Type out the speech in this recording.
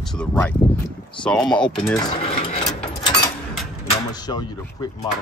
To the right. So I'm gonna open this and I'm gonna show you the quick model.